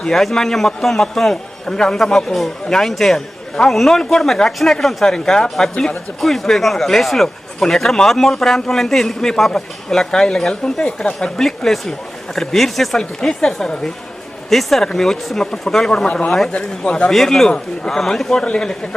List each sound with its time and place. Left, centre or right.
0.0 s a man's voice: centre
10.8 s speech: left
11.3 s a man's voice: centre
17.1 s a man's voice: centre